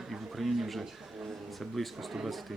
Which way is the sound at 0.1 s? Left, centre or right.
Centre.